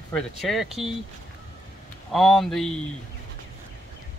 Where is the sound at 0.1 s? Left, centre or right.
Centre.